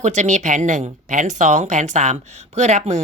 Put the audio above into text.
คุณจะมีแผน 1 แผน 2 แผน 3 เพื่อรับมือ